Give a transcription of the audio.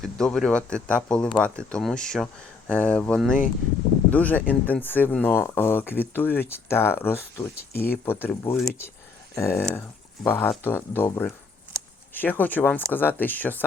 Піддобрювати та поливати, тому що вони дуже інтенсивно квітують та ростуть і потребують багато добрив. Ще хочу вам сказати, що